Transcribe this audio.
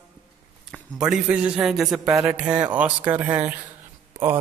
बड़ी फिशेस हैं जैसे पैरट है, ऑस्कर है और।